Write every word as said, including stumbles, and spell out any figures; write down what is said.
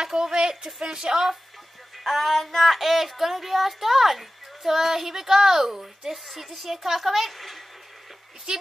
Back over it to finish it off, and that is gonna be us done. So uh, here we go. This, you just see a car coming? You see